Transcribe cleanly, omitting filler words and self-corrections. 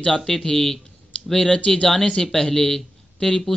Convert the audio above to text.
जाते थे। वे रचे जाने से पहले तेरी।